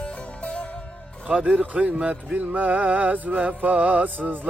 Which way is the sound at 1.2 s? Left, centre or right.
Right.